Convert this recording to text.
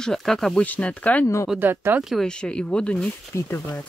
Как обычная ткань, но водоотталкивающая и воду не впитывает.